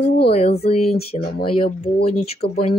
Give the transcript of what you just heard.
Милая женщина, моя Бонечка.